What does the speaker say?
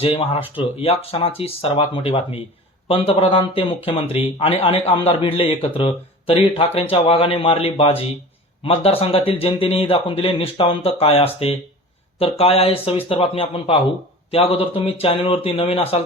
जय महाराष्ट्र. या क्षणाची सर्वात मोठी बातमी. पंतप्रधान ते मुख्यमंत्री आणि अनेक आमदार भिडले एकत्र, तरीही ठाकरेंच्या वाघाने मारली बाजी. मतदारसंघातील जनतेनेही दाखवून दिले निष्ठावंत काय असते. तर काय आहे सविस्तर बातमी आपण पाहू. त्या अगोदर तुम्ही चॅनलवरती नवीन असाल.